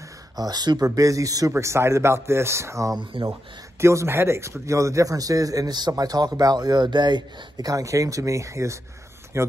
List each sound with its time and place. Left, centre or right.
0.4 s speech: right
0.8 s a man's voice: right
1.5 s a man's voice: right